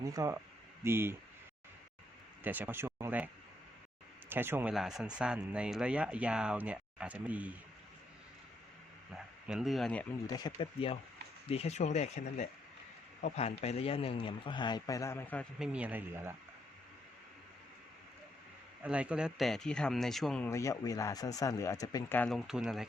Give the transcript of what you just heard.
นี่ก็ดี แต่เฉพาะช่วงแรก แค่ช่วงเวลาสั้นๆ ในระยะยาวเนี่ยอาจจะไม่ดีนะเหมือนเรือเนี่ยมันอยู่ได้แค่แป๊บเดียว ดีแค่ช่วงแรกแค่นั้นแหละ พอผ่านไประยะหนึ่งเนี่ยมันก็หายไปละมันก็ไม่มีอะไรเหลือละ อะไรก็แล้วแต่ที่ทำในช่วงระยะเวลาสั้นๆ หรืออาจจะเป็นการลงทุนอะไร